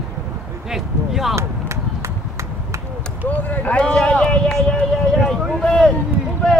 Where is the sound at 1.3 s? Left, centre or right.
Right.